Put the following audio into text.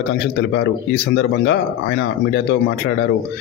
శుభాకాంక్షలు తెలిపారు. ఈ సందర్భంగా ఆయన మీడియాతో మాట్లాడారు.